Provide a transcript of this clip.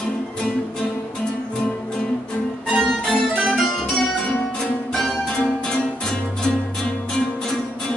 (no speech)